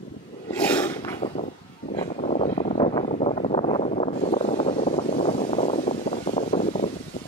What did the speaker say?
(no speech)